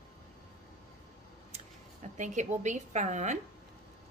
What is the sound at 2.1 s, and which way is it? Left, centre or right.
A woman's voice, right.